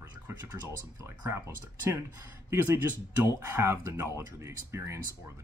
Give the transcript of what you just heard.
Or quickshifters all of a sudden feel like crap once they're tuned because they just don't have the knowledge or the experience or the